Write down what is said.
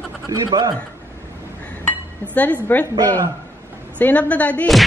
Sige pa. It's Daddy's birthday. Pa. Say enough na, Daddy.